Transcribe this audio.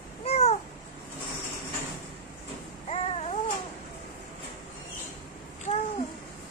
No.